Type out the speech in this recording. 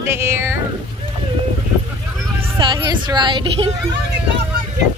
The air. So he's riding.